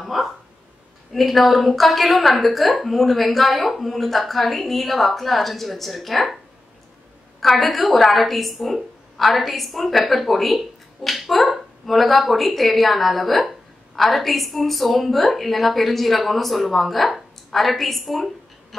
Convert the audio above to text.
இன்னைக்கு நான் ஒரு 3/4 கிலோ நண்டுக்கு 3 வெங்காயம் 3 தக்காளி நீல வாக்கில் அரிஞ்சு வச்சிருக்கேன். கடுகு ஒரு அரை டீஸ்பூன், அரை டீஸ்பூன் பெப்பர் பொடி, உப்பு மிளகா பொடி தேவையான அளவு, அரை டீஸ்பூன் சோம்பு இல்லைன்னா பெருஞ்சீரகம்னு சொல்லுவாங்க, அரை டீஸ்பூன்.